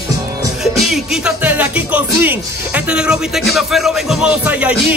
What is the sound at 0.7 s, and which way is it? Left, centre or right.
Music, centre.